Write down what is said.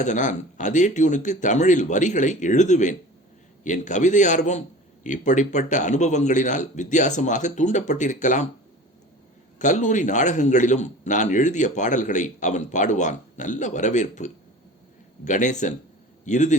நான் அதே டியூனுக்கு தமிழில் வரிகளை எழுதுவேன். என் கவிதை ஆர்வம் இப்படிப்பட்ட அனுபவங்களினால் வித்தியாசமாக தூண்டப்பட்டிருக்கலாம். கல்லூரி நாடகங்களிலும் நான் எழுதிய பாடல்களை அவன் பாடுவான். நல்ல வரவேற்பு. கணேசன் இறுதி.